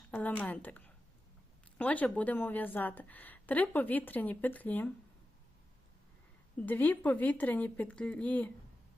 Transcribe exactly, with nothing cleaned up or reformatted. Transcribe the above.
елементик. Отже, будемо в'язати три повітряні петлі, дві повітряні петлі.